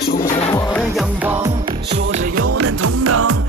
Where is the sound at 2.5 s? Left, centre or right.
Right.